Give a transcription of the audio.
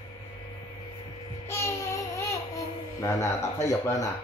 Nè nè, tập thể dục lên nè.